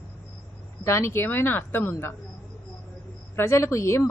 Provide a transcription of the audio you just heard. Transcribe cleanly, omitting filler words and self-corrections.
దానికి ఏమైనా అర్థం ఉందా? ప్రజలకు ఏం